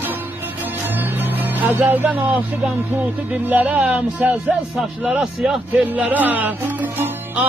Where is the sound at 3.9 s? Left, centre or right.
Centre.